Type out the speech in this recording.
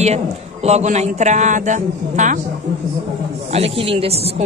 Logo na entrada, tá? Olha que lindo esses